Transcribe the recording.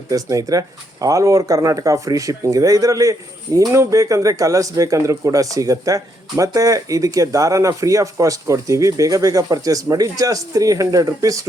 ಸ್ನೇಹಿತರೆ. All over Karnataka free shipping ಇದೆ. ಇದರಲ್ಲಿ ಇನ್ನೂ ಬೇಕಂದರೆ, ಕಲರ್ಸ್ ಬೇಕಂದ್ರೂ ಕೂಡ ಸಿಗುತ್ತೆ. ಮತ್ತು ಇದಕ್ಕೆ ದಾರನ free of cost ಕೊಡ್ತೀವಿ. ಬೇಗ ಬೇಗ ಪರ್ಚೇಸ್ ಮಾಡಿ. Just ₹300.